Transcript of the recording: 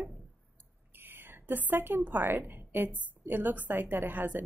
The second part, it looks like that it has a